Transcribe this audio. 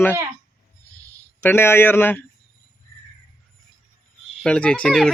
പെണ്ണെ ആയി പറഞ്ഞ ചേച്ചീന്റെ.